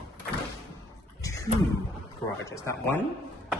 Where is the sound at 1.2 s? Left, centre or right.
Centre.